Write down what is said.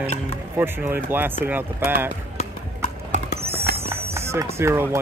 And unfortunately blasted it out the back. 6-0-1.